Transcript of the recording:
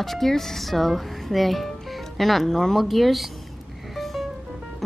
Gears, so they're not normal gears.